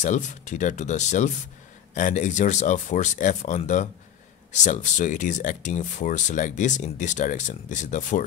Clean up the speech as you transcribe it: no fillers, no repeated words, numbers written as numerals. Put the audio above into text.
Self, theta to the self, and exerts a force F on the self. So it is acting force like this in this direction. This is the force.